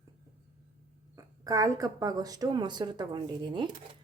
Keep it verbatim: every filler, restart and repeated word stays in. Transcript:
ಕಾಲು ಕಪ್ಪಾಗೋಷ್ಟು ಮೊಸರು ತೊಗೊಂಡಿದ್ದೀನಿ.